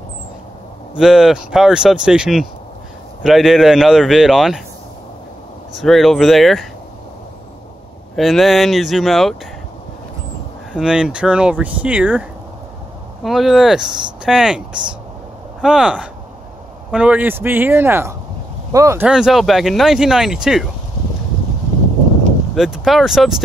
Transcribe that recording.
The power substation that I did another vid on. It's right over there. And then you zoom out and then turn over here. And look at this, tanks. Huh. Wonder what it used to be here now. Well, it turns out back in 1992 that the power substation